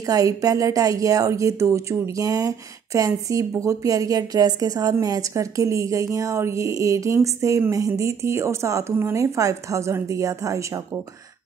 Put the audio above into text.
एक आई palette I है और ये दो चूड़ियाँ हैं फैंसी, बहुत प्यारी है, ड्रेस के साथ मैच करके ली गई हैं। और ये इयररिंग्स थे, मेहंदी थी और साथ उन्होंने 5000 दिया था आयशा को।